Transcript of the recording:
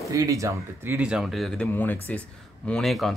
3D geometry. 3D geometry இருக்குது மூணு exercise, மூணே.